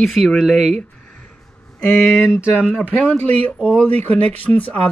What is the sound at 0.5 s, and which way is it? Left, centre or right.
Speech, left.